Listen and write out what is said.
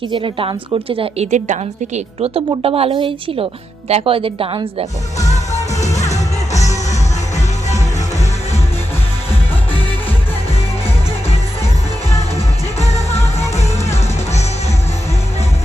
যে এরা ডান্স করছে, যা এদের ডান্স দেখে একটুও তো মুডটা ভালো হয়েছিল। দেখো এদের ডান্স দেখো।